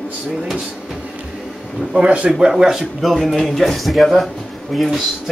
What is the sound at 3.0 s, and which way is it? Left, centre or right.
Speech, centre.